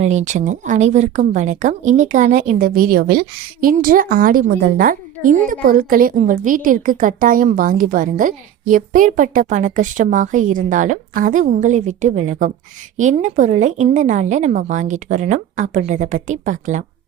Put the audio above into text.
நெஞ்சங்கள் அனைவருக்கும் வணக்கம். இன்னைக்கான இந்த வீடியோவில் இன்று ஆடி முதல் நாள் இந்த பொருட்களை உங்கள் வீட்டிற்கு கட்டாயம் வாங்கி வாருங்கள். எப்பேற்பட்ட பண கஷ்டமாக இருந்தாலும் அது உங்களை விட்டு விலகும். என்ன பொருளை இந்த நாளில் நம்ம வாங்கிட்டு வரணும் அப்படின்றத பற்றி பார்க்கலாம்.